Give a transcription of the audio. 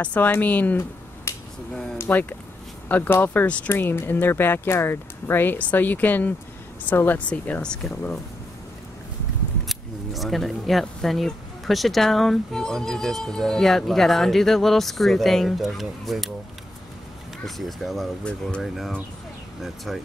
So I mean, like a golfer's dream in their backyard, right? So you can, so let's see, let's get a little, just gonna, yep, then you push it down. You undo this because that Yep, you got to undo the little screw thing. It doesn't wiggle. You see, it's got a lot of wiggle right now. That tight.